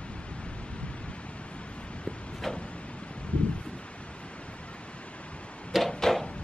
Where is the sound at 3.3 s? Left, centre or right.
Left.